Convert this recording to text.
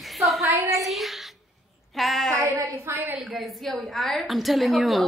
So finally, guys, here we are. I'm telling you.